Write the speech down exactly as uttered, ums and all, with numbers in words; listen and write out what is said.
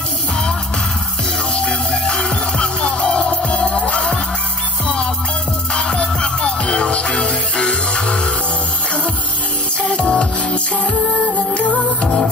Hands in the air. Hands in the air. 차도 차는.